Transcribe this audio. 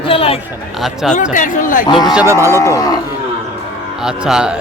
আচ্ছা আচ্ছা, লোক হিসাবে ভালো তো? আচ্ছা।